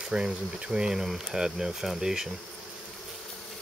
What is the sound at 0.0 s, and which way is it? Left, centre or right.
Speech, centre.